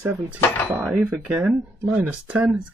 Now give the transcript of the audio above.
75 again, minus 10 is